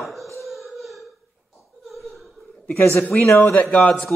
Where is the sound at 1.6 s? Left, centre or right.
Centre.